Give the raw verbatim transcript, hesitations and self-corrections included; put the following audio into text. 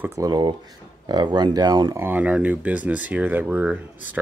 Quick little uh, rundown on our new business here that we're starting.